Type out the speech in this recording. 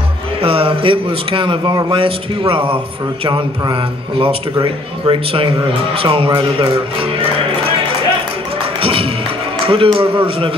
It was kind of our last hurrah for John Prine. We lost a great, great singer and songwriter there. We'll do our version of it.